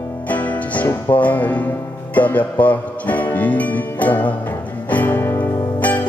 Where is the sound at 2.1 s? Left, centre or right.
Left.